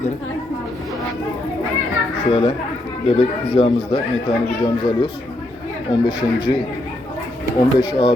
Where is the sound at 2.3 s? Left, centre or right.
Left.